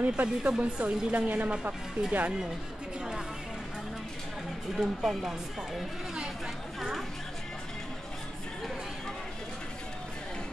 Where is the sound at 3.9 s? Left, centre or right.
Centre.